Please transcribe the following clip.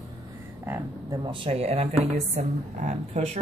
Then we'll show you. And I'm going to use some kosher.